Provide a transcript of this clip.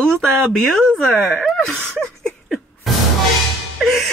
Who's the abuser?